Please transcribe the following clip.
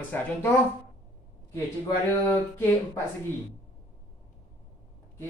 Besar. Contoh, okey, cikgu ada kek empat segi. Kek.